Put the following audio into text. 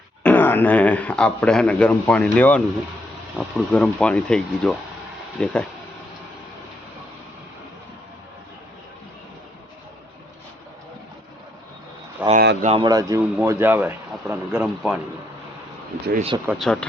અને આપણે હે ને ગરમ પાણી લેવાનું છે. આપણું ગરમ પાણી થઈ ગયું, જો દેખાય. આ ગામડા જેવું મોજ આવે આપણને ગરમ પાણી. જોઈ શકો છો.